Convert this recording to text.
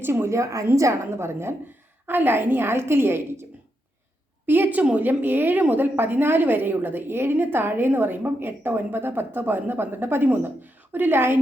മൂല്യം 5 ആണെന്ന് പറഞ്ഞാൽ ആ ലായനി ആൽക്കലി ആയിരിക്കും. pH മൂല്യം 7 മുതൽ 14 വരെയുള്ളത്, 7-ന് താഴെ എന്ന് പറയുമ്പം 8, 9, 10, 11, 12, 13. ഒരു ലായനി.